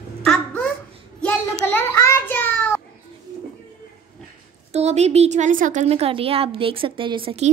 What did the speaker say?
अब yellow colour आ जाओ। तो अभी बीच वाले सर्कल में कर रही है, आप देख सकते हैं जैसा कि।